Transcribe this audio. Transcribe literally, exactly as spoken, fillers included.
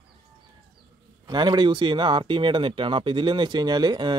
ഞാനിവിടെ യൂസ് ചെയ്യുന്ന R T എമ്മയുടെ നെറ്റാണ്. അപ്പോൾ ഇതിലെന്ന് വെച്ച് കഴിഞ്ഞാൽ